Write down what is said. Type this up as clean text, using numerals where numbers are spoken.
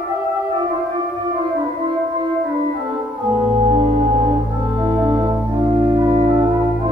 (no speech)